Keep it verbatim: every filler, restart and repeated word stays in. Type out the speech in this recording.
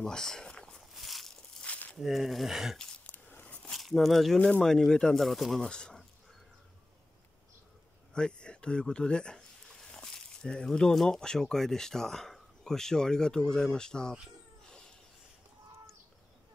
ます。えー、ななじゅうねんまえに植えたんだろうと思います。はい、ということで、えー、うどの紹介でした。ご視聴ありがとうございました。